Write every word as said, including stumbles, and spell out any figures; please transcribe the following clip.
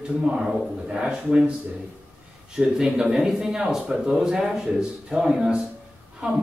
Tomorrow with Ash Wednesday should think of anything else but those ashes telling us how